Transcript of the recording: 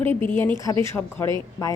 বিরিয়ানি খাবে সব ঘরে।